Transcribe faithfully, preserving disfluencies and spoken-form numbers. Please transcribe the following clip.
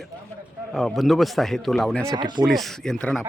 अ, बंदोबस्त आहे तो लावण्यासाठी पोलीस यंत्रणा.